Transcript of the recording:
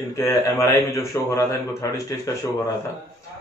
इनके MRI में जो शो हो रहा था, इनको थर्ड स्टेज का शो हो रहा था।